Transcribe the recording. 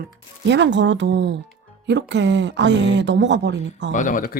얘만 걸어도 이렇게 아예 넘어가 버리니까. 맞아, 맞아.